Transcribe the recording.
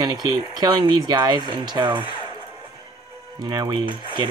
Gonna keep killing these guys until, you know, we get